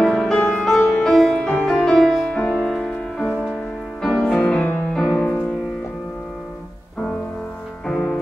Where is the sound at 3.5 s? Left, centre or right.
Centre.